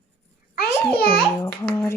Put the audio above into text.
Şey oluyor. Harika.